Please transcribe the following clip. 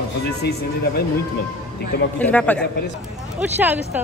Fazer 600 ainda vai muito, mano. Tem que tomar cuidado. Ele vai pagar. O Thiago está